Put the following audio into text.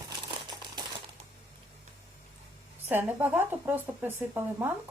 Все небагато, просто присипали манкою.